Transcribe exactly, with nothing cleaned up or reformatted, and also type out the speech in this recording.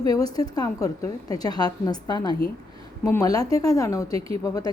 व्यवस्थित काम करतो आहे त्याचे हात नसतानाही. मग मला ते का जाणवते की बाबा?